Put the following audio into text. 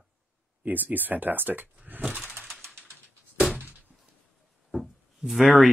is fantastic. Very